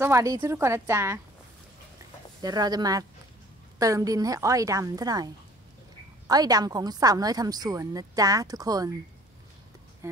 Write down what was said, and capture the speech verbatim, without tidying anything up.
สวัสดีทุกคนนะจ๊ะ เดี๋ยวเราจะมาเติมดินให้อ้อยดำซะหน่อย อ้อยดำของสาวน้อยทำสวนนะจ๊ะทุกคน